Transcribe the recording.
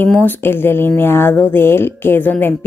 Vimos el delineado de él, que es donde empieza.